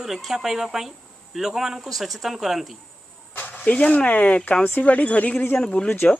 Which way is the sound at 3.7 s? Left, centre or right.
Left.